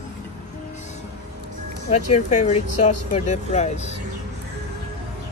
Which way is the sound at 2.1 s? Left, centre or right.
Centre.